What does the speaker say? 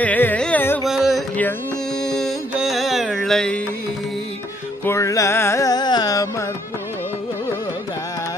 எங்களை கொள்ளாமற் போகாதே.